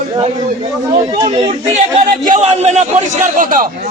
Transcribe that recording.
নতুন মূর্তি এখানে কেউ আনবে না, পরিষ্কার কথা।